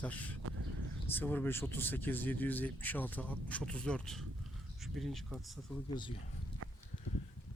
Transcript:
0538 776 60 34. Şu birinci kat satılık yazıyor.